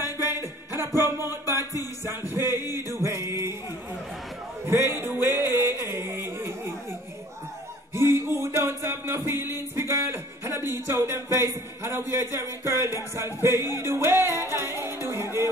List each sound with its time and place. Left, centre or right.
0.3 s music: right
4.6 s music: right
7.9 s music: right
9.8 s a sound: right
13.7 s music: right